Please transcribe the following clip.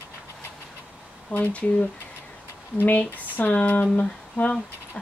Going to make some, well,